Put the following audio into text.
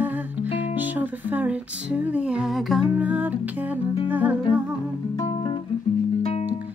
Show the ferret to the egg, I'm not getting along.